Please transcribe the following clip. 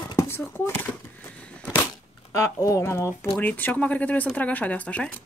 Să scot. A, oh, mamă, a pocnit. Și acum cred că trebuie să-l trag așa de asta, așa?